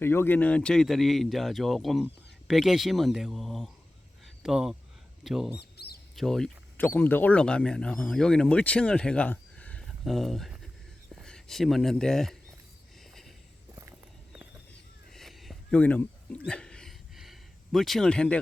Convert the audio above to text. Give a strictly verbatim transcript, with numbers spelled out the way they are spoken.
여기는 저희들이 이제 조금 베개 심으면 되고, 또 저, 저 조금 더 올라가면 어, 여기는 멀칭을 해가 어, 심었는데, 여기는 멀칭을 했는데.